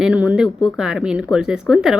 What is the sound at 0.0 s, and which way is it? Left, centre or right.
Speech, centre.